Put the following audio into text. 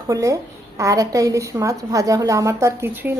হলে আর একটা ইলিশ মাছ ভাজা হলে আমার তো আর কিছুই।